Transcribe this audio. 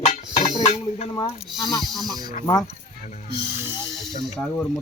முத்திரை இவங்களுக்கு தானேம்மா? ஆமா ஆமா. அம்மா, எனக்காக ஒரு.